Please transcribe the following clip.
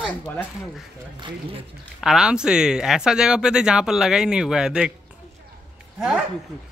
आराम से, ऐसा जगह पे थे जहाँ पर लगा ही नहीं हुआ है। देख।